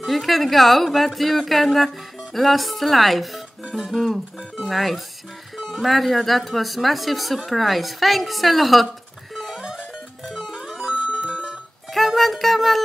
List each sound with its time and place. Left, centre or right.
0.0 s speech: centre
9.3 s music: centre
11.0 s music: right
11.9 s music: centre